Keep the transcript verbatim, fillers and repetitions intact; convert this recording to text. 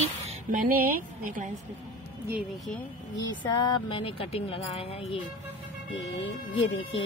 मैंने एक लाइन से देखो, ये देखिए, ये सब मैंने कटिंग लगाए हैं। ये ये ये देखिए।